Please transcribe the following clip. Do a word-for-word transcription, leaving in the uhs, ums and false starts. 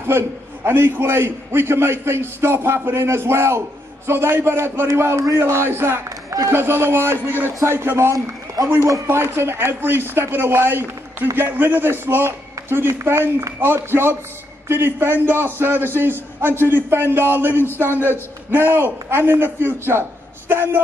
Happen. And equally, we can make things stop happening as well. So they better bloody well realise that, because otherwise we're going to take them on and we will fight them every step of the way to get rid of this lot, to defend our jobs, to defend our services and to defend our living standards now and in the future. Stand up.